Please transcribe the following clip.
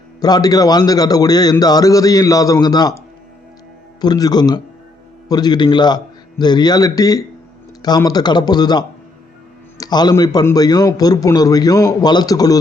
ப்ராக்டிக்கலாக வாழ்ந்து காட்டக்கூடிய எந்த அருகதையும் இல்லாதவங்க தான். புரிஞ்சுக்கோங்க. புரிஞ்சுக்கிட்டீங்களா? இந்த ரியாலிட்டி காமத்தை கடப்பது தான். ஆளுமை பண்பையும் பொறுப்புணர்வையும் வளர்த்து கொள்வது.